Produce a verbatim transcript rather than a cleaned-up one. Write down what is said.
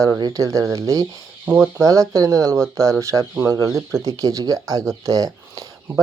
Retail ದರದಲ್ಲಿ ಮೂವತ್ತ್ನಾಲ್ಕರಿಂದ ನಲವತ್ತಾರು shopping ಮಾಲ್ಗಳಲ್ಲಿ ಪ್ರತಿ ಕೆ ಜಿಗೆ ಆಗುತ್ತೆ.